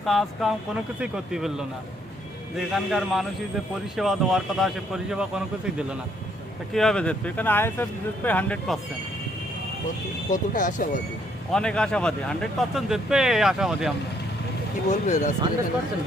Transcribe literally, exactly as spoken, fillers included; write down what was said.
কাজ কাম কোনো কিছুই করতে পারলো না। যে এখানকার মানুষই যে পরিষেবা দেওয়ার কথা, সে পরিষেবা কোনো কিছুই দিল না। তা কীভাবে জিতবে? এখানে আইএসএফ জিতবে হান্ড্রেড পার্সেন্ট। কত- কতটা আশাবাদী? অনেক আশাবাদী, হান্ড্রেড পার্সেন্ট জিতবে এই আশাবাদী আমরা। কি বলবেন আজকে এখানে?